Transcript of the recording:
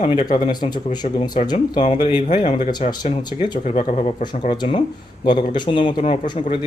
আমি ডাক্তার আদনান ইসলাম, চক্ষু বিশেষজ্ঞ এবং সার্জন। তো আমাদের এই ভাই আমাদের কাছে আসছেন হচ্ছে গিয়ে চোখের বাঁকা ভাব অপারেশন করার জন্য। গতকালকে সুন্দর মতন অপারেশন করে।